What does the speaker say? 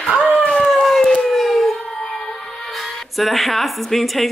So the house is being taken